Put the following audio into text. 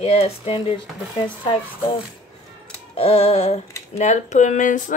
Yeah, standard defense type stuff. Now to put him in.